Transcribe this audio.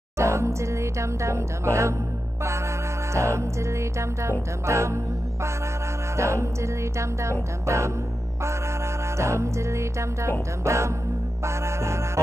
Dum diddly dum dum dum dum. Dum diddly dum dum dum dum. Dum diddly dum dum dum dum. Dum diddly dum dum dum dum.